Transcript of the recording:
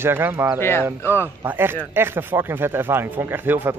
Zeggen. Maar, echt een fucking vette ervaring. Vond ik echt heel vet.